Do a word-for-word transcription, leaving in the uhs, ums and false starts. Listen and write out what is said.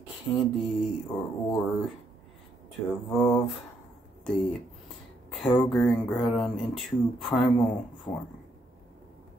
Candy or ore to evolve the Kyogre and Groudon into primal form.